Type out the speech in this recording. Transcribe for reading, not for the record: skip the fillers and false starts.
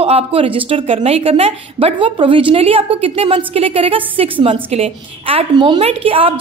आपको रजिस्टर करना ही करना है, बट वो प्रोविजनली आपको कितने मंथ्स के लिए करेगा, 6 मंथ्स के लिए। एट मोमेंट कि आप